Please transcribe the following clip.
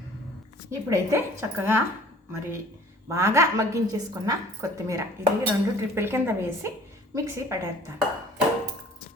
ఇప్పుడైతే చక్కగా మరి బాగా మగ్గించేసుకున్న కొత్తిమీర ఇది 2 ట్రిప్పుల కింద వేసి మిక్సీ పడేస్తాను.